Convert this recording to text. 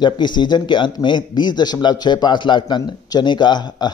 जबकि सीजन के अंत में 20.65 लाख टन चने का